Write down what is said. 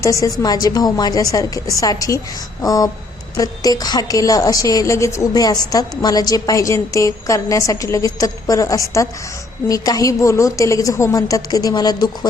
तसेच माझे भाऊ माझ्यासारखे साठी प्रत्येक हाकेला असे लगेच उभे असतात. मला जे पाहिजे ते करण्यासाठी लगेच तत्पर असतात. मी काही बोलू ते लगेच हो म्हणतात, कधी मला दुखवत.